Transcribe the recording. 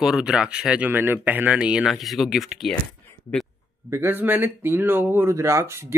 और रुद्राक्ष है जो मैंने पहना नहीं है, ना किसी को गिफ्ट किया है, because मैंने 3 लोगों को रुद्राक्ष।